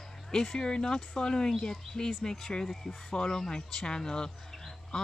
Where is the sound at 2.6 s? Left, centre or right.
Centre.